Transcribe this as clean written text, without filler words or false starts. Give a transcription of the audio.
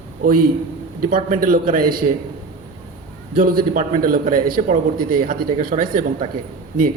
ওই ডিপার্টমেন্টের লোকেরা এসে, জুলজি ডিপার্টমেন্টের লোকেরা এসে পরবর্তীতে এই হাতিটাকে সরাইছে এবং তাকে নিয়ে।